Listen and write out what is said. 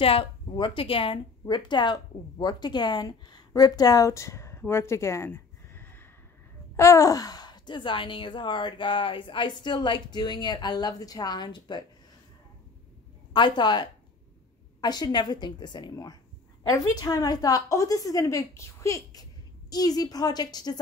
Out, worked again, ripped out, worked again, ripped out, worked again. Oh, designing is hard, guys. I still like doing it. I love the challenge, but I thought I should never think this anymore. Every time I thought, oh, this is going to be a quick, easy project to design.